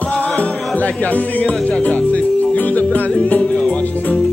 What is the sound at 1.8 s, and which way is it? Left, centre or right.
Music, left.